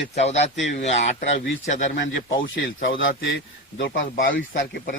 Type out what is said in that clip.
14 ते 18-20च्या दरम्यान जे पाऊस येईल, 14 ते जवळपास 22 तारखेपर्यंत.